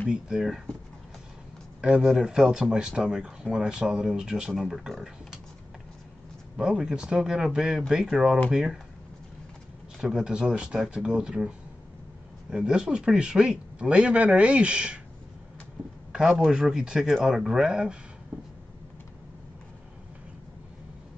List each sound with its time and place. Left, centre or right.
0.1 s a man's voice: centre
1.8 s a man's voice: centre
6.5 s a man's voice: centre
9.9 s a man's voice: centre
16.1 s a sound: centre
16.3 s a man's voice: centre
18.3 s a sound: right